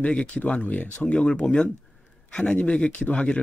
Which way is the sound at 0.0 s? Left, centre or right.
Left.